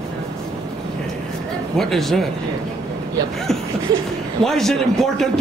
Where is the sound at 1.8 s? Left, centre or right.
Centre.